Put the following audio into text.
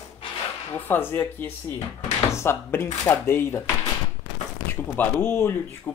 Vou fazer aqui essa brincadeira. Desculpa o barulho, desculpa.